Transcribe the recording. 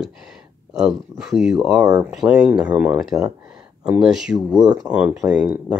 of who you are playing the harmonica unless you work on playing the